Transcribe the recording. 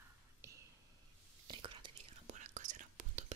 E ricordatevi che è una buona occasione appunto per